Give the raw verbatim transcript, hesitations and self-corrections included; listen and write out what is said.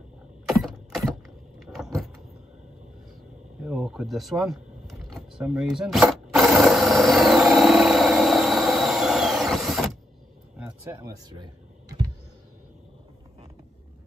A bit awkward this one, for some reason. That's it, and we're through.